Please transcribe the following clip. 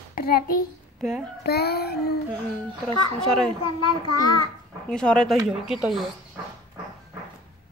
Berarti Ba. Banu. Terus ngisore. Kak. Ngisore to ya iki to ya.